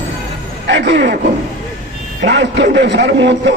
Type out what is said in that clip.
একই রকম রাজতন্ত্রের সার্বভৌমত্ব।